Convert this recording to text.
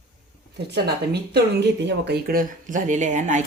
तर चला, आता मी तळून घेते. हे बघा, इकडं झालेलं आहे आणि.